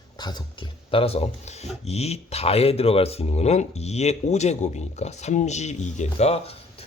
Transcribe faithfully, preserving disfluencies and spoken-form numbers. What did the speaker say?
다섯 개. 따라서 이 다에 들어갈 수 있는 거는 이의 오 제곱이니까 서른두 개가.